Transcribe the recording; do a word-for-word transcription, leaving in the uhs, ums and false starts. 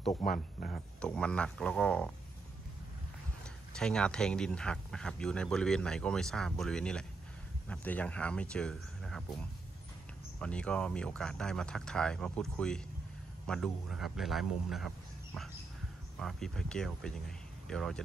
ตกมันนะครับ ตกมันหนักแล้วก็ ใช้งาแทงดินหักนะครับ อยู่ในบริเวณไหนก็ไม่ทราบบริเวณนี้แหละ นะครับแต่ยังหาไม่เจอนะครับผม วันนี้ก็มีโอกาสได้มาทักทายมาพูดคุย มาดูนะครับ หลายๆมุมนะครับมา ว่าพี่พระแก้วเป็นยังไง เดี๋ยวเราจะ